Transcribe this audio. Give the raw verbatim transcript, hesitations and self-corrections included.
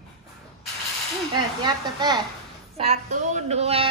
Eh, siap, Teteh. Satu, dua.